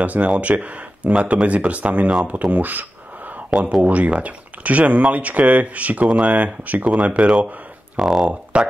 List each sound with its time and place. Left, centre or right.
0.0 s speech: right
2.2 s a sound: right
3.8 s speech: right
8.0 s speech: centre
8.5 s speech: right